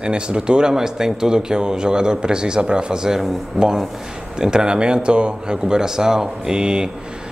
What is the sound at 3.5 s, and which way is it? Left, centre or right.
Speech, centre.